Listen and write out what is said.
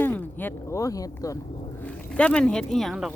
เห็ดโอ้เห็ดตัว จะเป็นเห็ดอีหยังดอก